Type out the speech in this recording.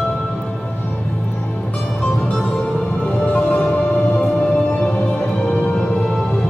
(no speech)